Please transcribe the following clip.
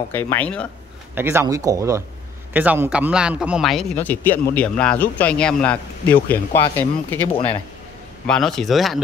Cái máy nữa. Đấy, cái dòng cái cổ rồi. Cái dòng cắm lan cắm vào máy thì nó chỉ tiện một điểm là giúp cho anh em là điều khiển qua cái bộ này này. Và nó chỉ giới hạn.